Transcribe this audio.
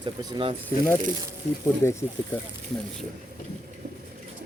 Це по 17. 17 і по 10 така менше.